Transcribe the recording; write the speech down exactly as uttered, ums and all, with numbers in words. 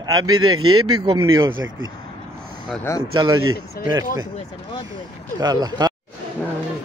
अभी देख, ये भी गुम नहीं हो सकती। अच्छा। चलो जी, बैठते। चलो।